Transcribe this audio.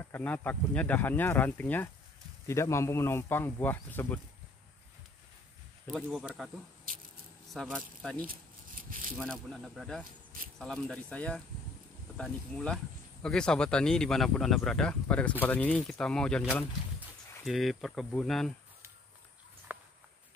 Karena takutnya dahannya, rantingnya tidak mampu menopang buah tersebut. Warahmatullahi wabarakatuh. Sahabat petani dimanapun Anda berada, salam dari saya, petani pemula. Oke sahabat tani dimanapun Anda berada, pada kesempatan ini kita mau jalan-jalan di perkebunan.